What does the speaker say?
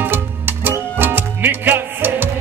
Ni kazi.